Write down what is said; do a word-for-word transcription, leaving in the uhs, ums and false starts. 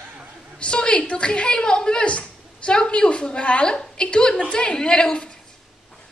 Sorry, dat ging helemaal onbewust. Zou ik nieuwe voor u halen? Ik doe het meteen. Nee, dat hoeft niet.